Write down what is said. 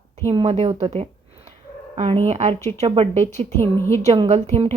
थीममध्ये होतं ते. आणि आर्चीच्या बड्डेची थीम ही जंगल थीम.